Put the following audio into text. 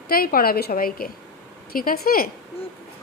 পড়াবে সবাইকে, ঠিক আছে?